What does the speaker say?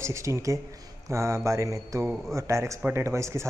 16 के बारे में। तो tyre expert advice के साथ।